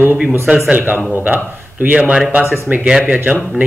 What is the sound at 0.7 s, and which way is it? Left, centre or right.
Speech, right.